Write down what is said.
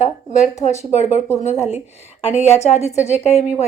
व्यर्थ अशी बडबड पूर्ण झाली. आणि याच्या आधीचं जे काही मी.